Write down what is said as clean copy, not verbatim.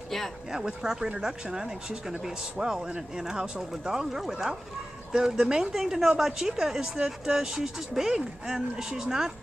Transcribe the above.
Yeah. Yeah, with proper introduction, I think she's going to be a swell in a household with dogs or without. The main thing to know about Chica is that she's just big, and she's not.